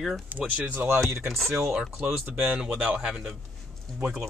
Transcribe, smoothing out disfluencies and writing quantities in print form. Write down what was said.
Here, which is allow you to conceal or close the bin without having to wiggle.